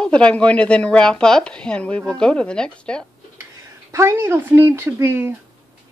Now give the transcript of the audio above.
That I'm going to then wrap up, and we will go to the next step. Pine needles need to be